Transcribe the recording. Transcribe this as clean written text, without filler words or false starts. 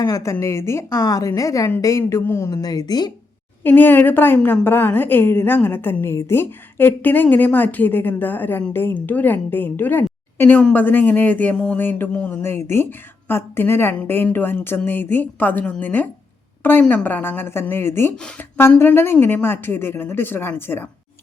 അങ്ങനെ തന്നെ എഴുതി. 6-ന് 2 × 3 എന്ന് എഴുതി. ഇനി 7 പ്രൈം നമ്പറാണ്. 7-ന് അങ്ങനെ തന്നെ എഴുതി. 8-ന് എങ്ങനെ മാറ്റി എഴുതിയേക്കുന്നത്? 2 × 2 × 2. ഇനി 9-ന് എങ്ങനെ എഴുതിയ? 3 × 3 എന്ന് എഴുതി. 10-ന് 2 × 5 എന്ന് എഴുതി. 11-ന് പ്രൈം നമ്പറാണ്, അങ്ങനെ തന്നെ എഴുതി. 12-ന് എങ്ങനെ മാറ്റി എഴുതിയേക്കണമെന്ന് ടീച്ചർ കാണിച്ചു തരാം.